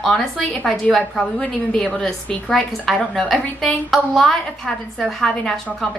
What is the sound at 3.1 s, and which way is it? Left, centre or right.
A woman's voice, centre.